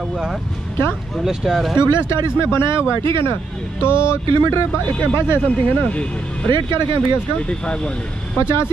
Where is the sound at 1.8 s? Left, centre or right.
Left.